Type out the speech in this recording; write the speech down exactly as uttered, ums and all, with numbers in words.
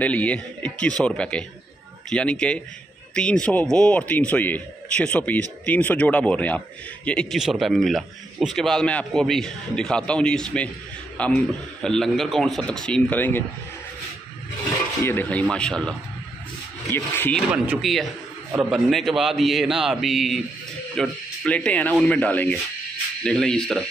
लिए इक्कीस सौ रुपये के, यानी कि तीन सौ वो और तीन सौ ये, छः सौ पीस, तीन सौ जोड़ा बोल रहे हैं आप, ये इक्कीस सौ रुपये में मिला। उसके बाद मैं आपको अभी दिखाता हूँ जी इसमें हम लंगर कौन सा तकसीम करेंगे। ये देखें जी माशाल्लाह ये खीर बन चुकी है और बनने के बाद ये ना अभी जो प्लेटें हैं ना उनमें डालेंगे, देख लें इस तरह।